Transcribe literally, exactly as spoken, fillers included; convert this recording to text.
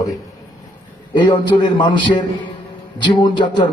হবে। এই অঞ্চলের মানুষের জীবনযাত্রার।